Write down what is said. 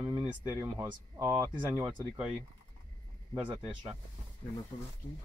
Minisztériumhoz, a 18. Vezetésre. Nem befogadtunk.